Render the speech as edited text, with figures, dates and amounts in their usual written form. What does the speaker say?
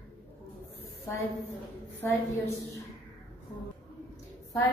5 years.